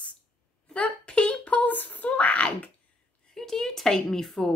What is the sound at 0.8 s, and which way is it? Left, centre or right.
Speech, left.